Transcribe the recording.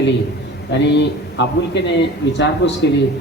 केली आणि आपुलकीने विचारपूस केली.